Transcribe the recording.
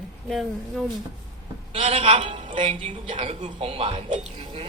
เริ่มนุ่ม เนื้อนะครับ แต่จริงๆทุกอย่างก็คือของหวาน